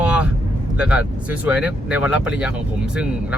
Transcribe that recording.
แล้วก็สวยๆในวันรับปริญญาของผม ซึ่งรับ